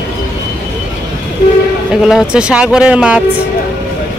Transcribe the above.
এগুলো হচ্ছে সাগরের মাছ।